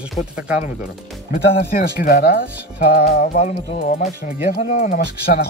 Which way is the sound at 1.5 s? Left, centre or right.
Left.